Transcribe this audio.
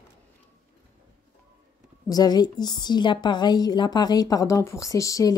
Vous avez ici l'appareil pardon, pour sécher.